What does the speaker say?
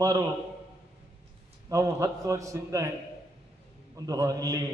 ಸುಮಾರು ನಾವು 10 ವರ್ಷದಿಂದ ಒಂದು ಇಲ್ಲಿ.